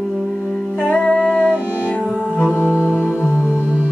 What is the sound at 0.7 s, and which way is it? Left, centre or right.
Music, left.